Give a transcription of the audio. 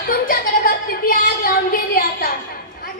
तुमच्याकडे बघते, ती आग लावून गेली आता.